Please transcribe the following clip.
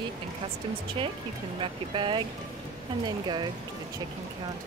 And customs check. You can wrap your bag and then go to the check-in counter.